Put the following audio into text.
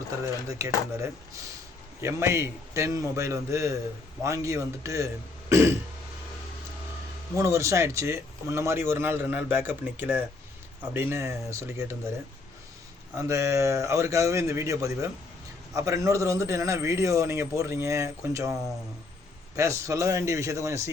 ஒருத்தர் வந்து கேட்டிருந்தார். Mi 10 mobile வந்து வாங்கி வந்துட்டு 3 வருஷம் ஆயிடுச்சு, முன்ன மாதிரி ஒரு நாள் 2 நாள் பேக்கப் நிற்கல அப்படின்னு சொல்லி கேட்டிருந்தார். அந்த அவருக்காகவே இந்த வீடியோ பதிவு. அப்புறம் இன்னொருத்தர் வந்துட்டு என்னென்னா, வீடியோ நீங்கள் போடுறீங்க, கொஞ்சம் சொல்ல வேண்டிய விஷயத்த கொஞ்சம்.